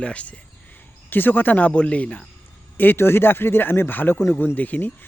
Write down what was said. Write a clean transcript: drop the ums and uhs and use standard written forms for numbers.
আসছে। কিছু কথা না বললেই না, এই তৌহিদ আফ্রিদির আমি ভালো কোনো গুণ দেখিনি।